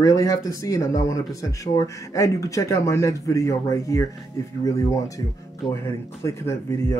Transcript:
Really have to see, and I'm not 100% sure. And you can check out my next video right here if you really want to. Go ahead and click that video.